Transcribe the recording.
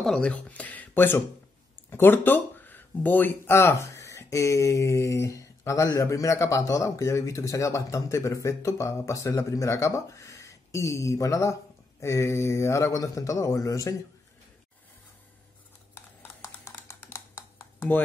Lo dejo. Pues eso, corto, voy a darle la primera capa a todas, aunque ya habéis visto que se ha quedado bastante perfecto para hacer la primera capa. Y pues nada, ahora cuando estén todas os lo enseño. Bueno.